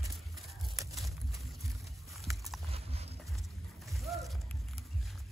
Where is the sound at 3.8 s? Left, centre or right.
Centre.